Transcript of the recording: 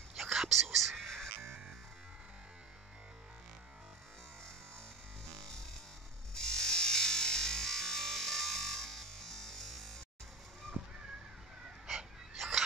Your capsules.